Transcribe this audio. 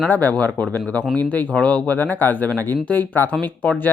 আপনারা ব্যবহার করবেন, তখন কিন্তু এই ঘরোয়া উপাদানে কাজ দেবে না। কিন্তু এই প্রাথমিক পর্যায়ে।